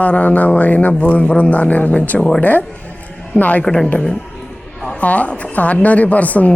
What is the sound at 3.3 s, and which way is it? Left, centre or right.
Mantra, left.